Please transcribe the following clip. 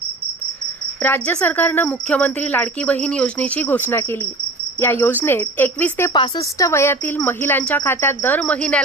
राज्य सरकारनं मुख्यमंत्री लाडकी बहीण योजनेची घोषणा केली. या योजनेत 21 ते 65 वयातील महिलांच्या खात्यात दर महिन्याला.